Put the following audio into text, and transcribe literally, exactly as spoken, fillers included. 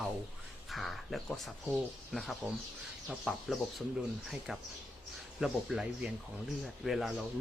ข่าขาและก็สะโพกนะครับผมเราปรับระบบสมดุลให้กับ ระบบไหลเวียนของเลือด เวลาเรา